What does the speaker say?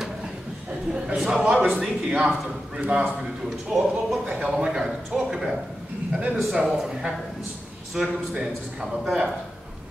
And so I was thinking, after Ruth asked me to do a talk, well, what the hell am I going to talk about? And then, as so often happens, circumstances come about.